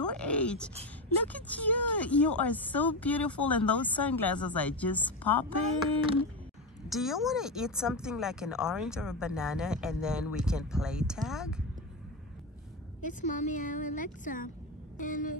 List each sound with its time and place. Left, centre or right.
0.1 s a sound: centre
1.2 s speech: centre
6.9 s speech: centre
13.2 s a woman's voice: left